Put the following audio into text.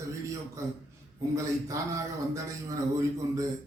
வீடியோக்கள் உங்களை தானாக வந்தடையும் என கூறிக்கொண்டு.